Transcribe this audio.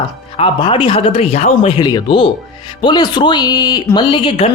ಆ ಬಾಡಿ ಹಾಗಾದ್ರೆ ಯಾವ ಮಹಿಳೆಯದು? ಪೊಲೀಸರು ಈ ಮಲ್ಲಿಗೆ ಗಂಡ.